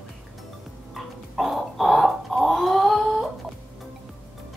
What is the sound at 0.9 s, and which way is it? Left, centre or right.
Chicken, centre.